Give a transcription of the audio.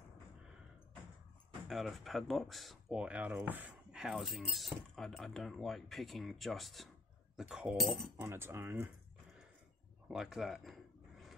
Out of padlocks or out of housings. I don't like picking just the core on its own like that.